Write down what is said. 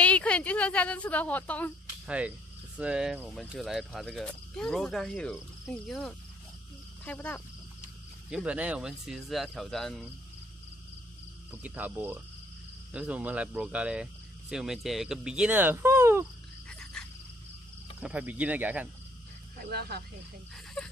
快点介绍一下这次的活动。嗨，这次呢，我们就来爬这个 Broga Hill。哎呦，拍不到。原本呢，我们其实是要挑战 Bukit Tabur，为什么我们来 Broga 呢？是因为我们今天有一个 beginner，呼，来拍 beginner 给他看。拍不到，好黑黑。